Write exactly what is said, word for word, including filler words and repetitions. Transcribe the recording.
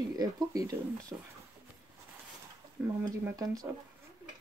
Äh, Puppi drin. So. Machen wir die mal ganz ab.